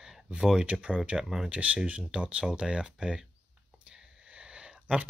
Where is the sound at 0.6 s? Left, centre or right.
Right.